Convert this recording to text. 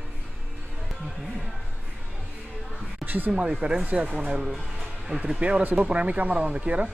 Muchísima diferencia con el tripié. Ahora sí puedo poner mi cámara donde quiera.